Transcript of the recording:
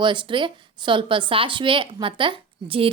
ಅಷ್ಟ್ರಿ ಸ್ವಲ್ಪ ಸಾಸಿವೆ ಮತ್ತು ಜೀರಿಗೆ.